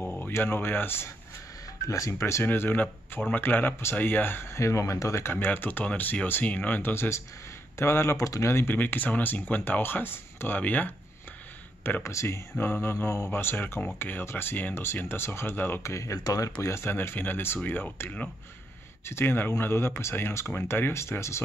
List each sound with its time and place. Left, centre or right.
0.0 s a sound: left
0.3 s speech: left
1.9 s speech: left
2.4 s speech: left
5.2 s speech: left
8.7 s speech: left
12.0 s speech: left
15.8 s speech: left
16.6 s speech: left